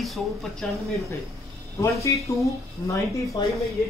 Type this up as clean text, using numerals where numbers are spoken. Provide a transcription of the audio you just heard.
195 रुपए, 2295 में ये।